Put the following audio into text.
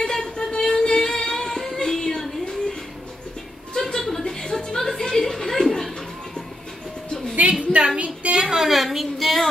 だったのよね。いいよね。ちょっと待って、そっちまだ整理できてないから。できた、見て、ほら見て。